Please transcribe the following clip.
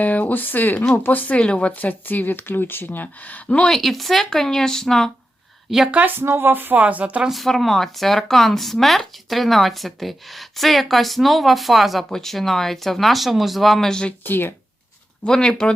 Ну, посилюватися ці відключення. Ну і це, звісно, якась нова фаза, трансформація. Аркан смерть 13. Це якась нова фаза починається в нашому з вами житті. Вони